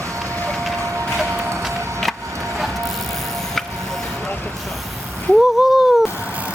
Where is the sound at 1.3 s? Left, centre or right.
Right.